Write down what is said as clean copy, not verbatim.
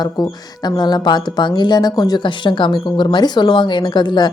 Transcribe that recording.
இருக்கும், நம்மளெல்லாம் பார்த்துப்பாங்க, இல்லைன்னா கொஞ்சம் கஷ்டம் காமிக்குங்கிற மாதிரி சொல்லுவாங்க. எனக்கு அதில்.